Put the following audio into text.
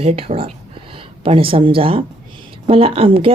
भेट होणार. पण समजा मला अमक्या.